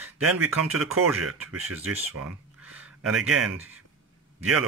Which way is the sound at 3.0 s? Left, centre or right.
Right.